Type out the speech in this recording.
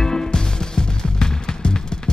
(no speech)